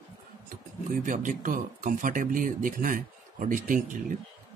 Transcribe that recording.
तो कोई भी ऑब्जेक्ट को कंफर्टेबली देखना है और डिस्टिंक्टली।